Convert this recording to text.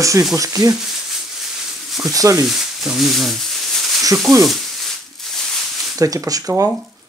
Большие куски, хоть соли, там, не знаю. Шикую. Так я пошиковал.